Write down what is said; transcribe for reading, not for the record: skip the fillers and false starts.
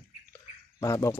បាទបង។